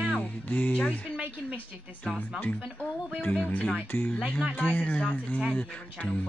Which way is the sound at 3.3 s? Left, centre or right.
Left.